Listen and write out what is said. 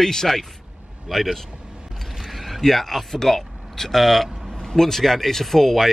Be safe. Laters. Yeah, I forgot. Once again, it's a four-way.